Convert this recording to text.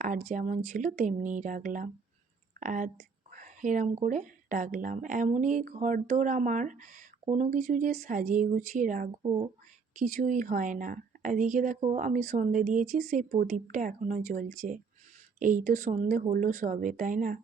আর যেমন ছিল তেমনিই রাখলাম। আর এরম করে রাখলাম। এমনই ঘরদোর আমার, কোনো কিছু যে সাজিয়ে গুছিয়ে রাখবো কিছুই হয় না। এদিকে দেখো আমি সন্ধে দিয়েছি, সেই প্রদীপটা এখনও জ্বলছে। এই তো সন্ধে হলো সবে, তাই না?